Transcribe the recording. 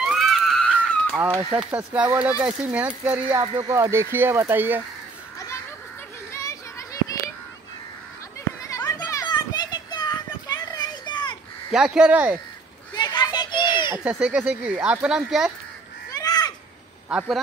और सब सब्सक्राइबर लोग ऐसी मेहनत करिए, आप लोग को देखिए बताइए। क्या खेल रहा है? अच्छा, सेका सेकी। आपका नाम क्या है? आपका नाम?